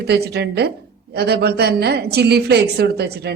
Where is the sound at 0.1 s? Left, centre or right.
Right.